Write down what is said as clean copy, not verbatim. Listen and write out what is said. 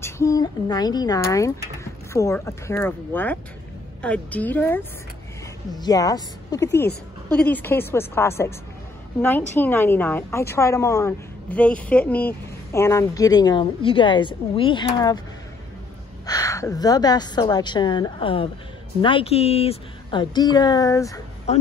$19.99 for a pair of what? Adidas? Yes. Look at these. Look at these K-Swiss Classics. $19.99. I tried them on. They fit me and I'm getting them. You guys, we have the best selection of Nikes, Adidas,